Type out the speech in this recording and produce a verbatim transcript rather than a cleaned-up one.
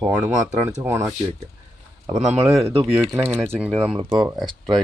Horn മാത്രമാണ് വെച്ചാൽ ഹോണാക്കി വെക്കുക. അപ്പോൾ നമ്മൾ ഇത് ഉപയോഗിക്കണത് എങ്ങനെയാണെന്ന് വെച്ചെങ്കിൽ, നമ്മളിപ്പോൾ എക്സ്ട്രാ.